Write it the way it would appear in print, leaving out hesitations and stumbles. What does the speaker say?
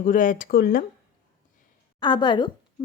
গুঁড়ো অ্যাড করলাম। আবারও।